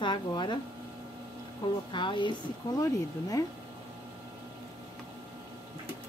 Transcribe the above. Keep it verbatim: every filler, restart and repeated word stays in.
Agora, colocar esse colorido, né?